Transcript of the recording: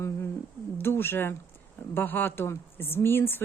Дуже багато змін.